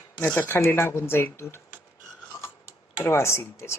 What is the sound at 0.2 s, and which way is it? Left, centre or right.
Speech, centre.